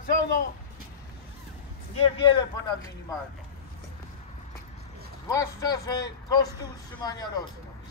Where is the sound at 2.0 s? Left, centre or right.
Centre.